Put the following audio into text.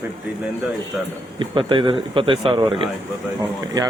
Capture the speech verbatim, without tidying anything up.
ಫಿಫ್ಟಿನಿಂದ start. ಇಪ್ಪತ್ತೈದು ಇಪ್ಪತ್ತೈದು ಸಾವಿರವರೆಗೆ. ಇಪ್ಪತ್ತೈದು. ಓಕೆ, ಯಾವ.